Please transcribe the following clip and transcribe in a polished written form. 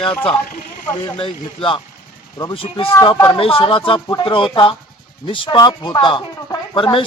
निर्णय घेतला. प्रभू येशू ख्रिस्त परमेश्वराचा पुत्र होता, निष्पाप होता. परमेश्वर.